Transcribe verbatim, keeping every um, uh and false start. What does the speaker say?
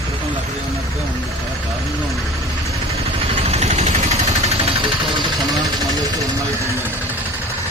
పనులు అక్కడే ఉన్నట్టుగా ఉంది. చాలా దారుణంగా ఉంది. మనం చూసుకోవాలంటే కొనడానికి మళ్ళీ వస్తే ఉన్నమైపోయింది.